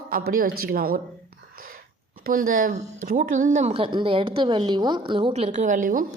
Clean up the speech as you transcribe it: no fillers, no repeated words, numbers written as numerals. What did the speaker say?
அப்படியே வச்சுக்கலாம். இப்போ இந்த ரூட்லேருந்து நமக்கு இந்த எடுத்த வேல்யூவும் இந்த ரூட்டில் இருக்கிற வேல்யூவும்.